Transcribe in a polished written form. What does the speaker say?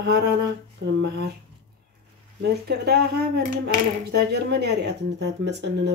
ሃራና ክንመሃር መልክዕ ደኣ ሃበኒ። ኣነ ሕጂ እታ ጀርመን እያ ሪኣትኒ እታ ትመፀኒ።